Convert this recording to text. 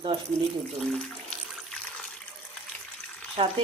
10 মিনিটের জন্য। সাথে।